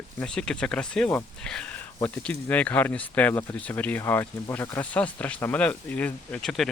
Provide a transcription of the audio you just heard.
Настільки це красиво. От такі в неї гарні стебла, подивіться, варігатні. Боже, краса страшна. У мене є чотири.